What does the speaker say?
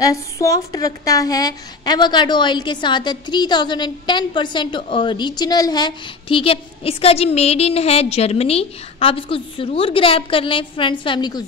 Soft रखता है। Avocado oil के साथ है, 3010% ओरिजिनल है, ठीक है। इसका जी मेड इन है जर्मनी। आप इसको ज़रूर ग्रैब कर लें, फ्रेंड्स फैमिली को।